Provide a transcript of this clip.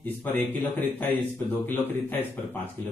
इस पर 1 किलो खरीदता है, इस पर 2 किलो खरीदता है, इस पर 5 किलो।